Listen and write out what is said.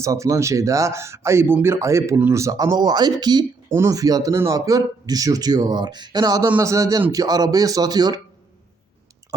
Satılan şeyde aybun bir ayıp bulunursa ama o ayıp ki onun fiyatını ne yapıyor? Düşürtüyor. Yani adam mesela diyelim ki arabayı satıyor.